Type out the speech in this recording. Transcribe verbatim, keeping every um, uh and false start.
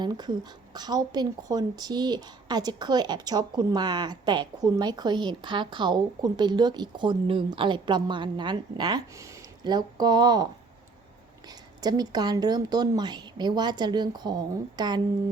นั้นคือเขาเป็นคนที่อาจจะเคยแอบชอบคุณมา แต่คุณไม่เคยเห็นค่าเขา คุณไปเลือกอีกคนหนึ่งอะไรประมาณนั้นนะ แล้วก็ จะมีการเริ่มต้นใหม่ ไม่ว่าจะเรื่องของการ